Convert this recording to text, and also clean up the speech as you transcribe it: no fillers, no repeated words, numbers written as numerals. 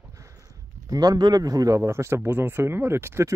Bunların böyle bir huyları var arkadaşlar. Bozon soyunun var ya, kitletiyor.